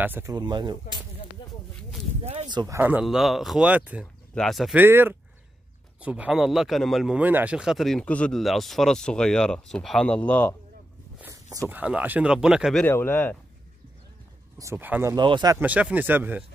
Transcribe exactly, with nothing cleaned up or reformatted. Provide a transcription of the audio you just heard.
العصافير والماء. سبحان الله، اخواتي العصافير سبحان الله كانوا ملمومين عشان خاطر ينقذوا العصفرة الصغيرة. سبحان الله، سبحان الله، عشان ربنا كبير يا أولاد. سبحان الله، هو ساعة ما شافني سابها.